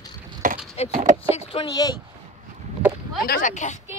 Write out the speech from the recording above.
It's 6:28. And there's a cat.